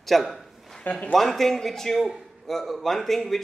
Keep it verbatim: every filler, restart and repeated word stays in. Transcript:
ચલો, one thing which you one thing which.